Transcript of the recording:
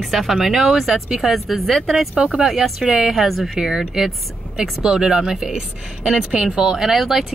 Stuff on my nose, that's because the zit that I spoke about yesterday has appeared. It's exploded on my face and it's painful, and I would like to